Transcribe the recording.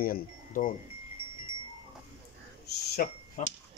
Down.